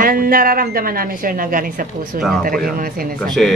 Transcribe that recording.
Nararamdaman namin, sir, na galing sa puso niya talaga yung mga sinasabi. Kasi